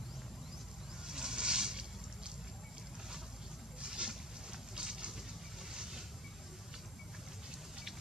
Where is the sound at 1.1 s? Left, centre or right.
Right.